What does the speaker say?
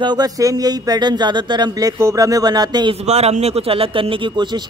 होगा सेम यही पैटर्न ज़्यादातर हम ब्लैक कोबरा में बनाते हैं। इस बार हमने कुछ अलग करने की कोशिश।